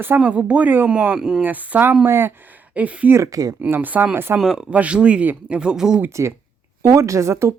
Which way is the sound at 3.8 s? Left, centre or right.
Right.